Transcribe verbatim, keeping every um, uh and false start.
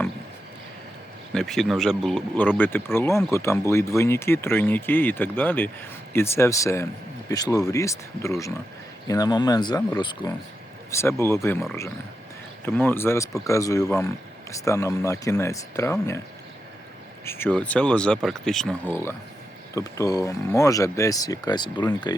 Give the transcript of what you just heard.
Необхідно вже було робити проломку, там були і двойники, тройники і так далі. І це все пішло в ріст дружно. І на момент заморозку все було виморожене. Тому зараз показую вам станом на кінець травня, що ця лоза практично гола. Тобто, може, десь якась брунька.